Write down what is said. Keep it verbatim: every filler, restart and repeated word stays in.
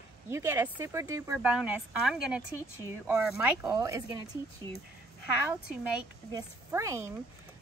You get a super duper bonus. I'm gonna teach you, or Michael is gonna teach you, how to make this frame.